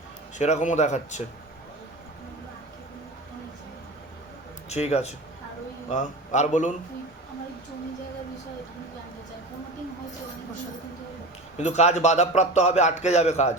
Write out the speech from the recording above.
সেরকমও দেখাচ্ছে। ঠিক আছে, আর বলুন। আমার জমি জায়গার বিষয়ে আমি জানতে চাই, কোনোদিন হয়েছে অনেক, কিন্তু কাজ বাধাপ্রাপ্ত হবে, আটকে যাবে কাজ।